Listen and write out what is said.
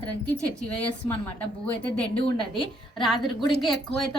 Church వేస్తాం అనమాట. భూ అయితే దండి ఉండదు, రాత్రికి కూడా ఇంకా ఎక్కువ అయితే.